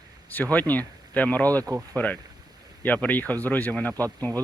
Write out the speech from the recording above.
Сьогодні тема ролику форель. Я приїхав з друзями на платну.